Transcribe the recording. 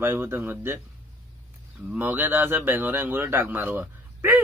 Bái fute hoódde, Moge de asé bengoré engori dhak maruwa. Pi,